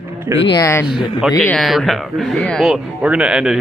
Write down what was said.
The end. Okay, The end. The end. Well, we're gonna end it.